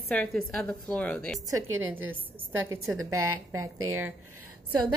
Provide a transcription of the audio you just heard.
Insert this other floral there. Just took it and just stuck it to the back there. So